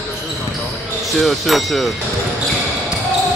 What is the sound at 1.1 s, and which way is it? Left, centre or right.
Speech, centre.